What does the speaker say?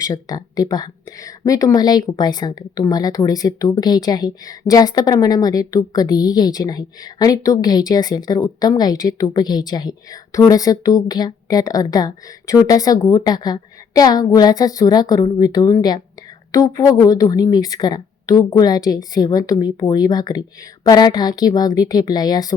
शकता ते पहा. मी तुम्हाला एक उपाय सांगते. तुम्हाला थोडेसे तूप घ्यायचे आहे. जास्त प्रमाणामध्ये तूप कधीही घ्यायचे नाही आणि तूप घ्यायचे असेल तर उत्तम गाईचे तूप घ्यायचे आहे. थोडंसं तूप घ्या, त्यात अर्धा छोटासा गूळ टाका, त्या गुळाचा चुरा करून वितळून द्या. तूप व गूळ दोन्ही मिक्स करा. तूप गुळाचे सेवन तुम्ही पोळी, भाकरी, पराठा किंवा अगदी थेपला या.